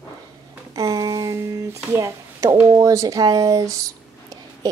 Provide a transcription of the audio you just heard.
And yeah, the oars it has.